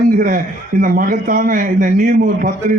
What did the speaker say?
இந்த மகத்தான இந்த நீர்மோர் பந்தலில்.